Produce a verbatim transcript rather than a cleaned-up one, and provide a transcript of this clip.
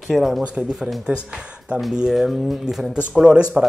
Quiera. Vemos que hay diferentes, también diferentes colores para